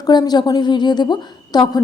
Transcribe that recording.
করে আমি যখনই ভিডিও দেবো তখন।